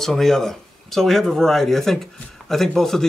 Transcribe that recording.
On the other. So we have a variety. I think both of